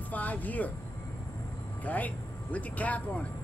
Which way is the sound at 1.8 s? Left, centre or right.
Left.